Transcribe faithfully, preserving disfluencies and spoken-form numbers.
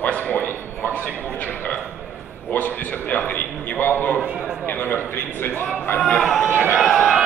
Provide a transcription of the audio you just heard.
Восьмой Максим Бурченко, восемьдесят пятый Нивалдо и номер тридцать Альберт Хаджибеков.